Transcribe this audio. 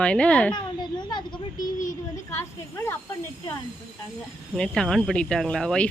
என்ன? கொரோனா வந்ததுல இருந்து அதுக்கப்புறம் டிவி இது வந்து காசு கேட்கணும், அப்போ நெட் ஆன் பண்ணிட்டாங்க. நெட் ஆன் பண்ணிட்டாங்களா?